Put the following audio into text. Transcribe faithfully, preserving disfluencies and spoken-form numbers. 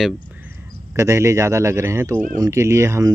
गदहले ज़्यादा लग रहे हैं, तो उनके लिए हम।